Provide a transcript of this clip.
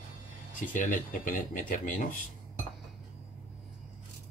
Si quiere le pueden meter menos.